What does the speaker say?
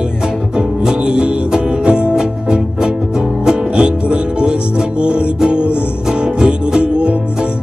Vieni via con me. Entra in questo amore buio, pieno di uomini.